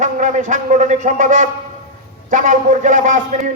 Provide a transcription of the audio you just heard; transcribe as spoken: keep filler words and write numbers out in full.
সংগ্রামী সাংগঠনিক সম্পাদক, জামালপুর জেলা বাস।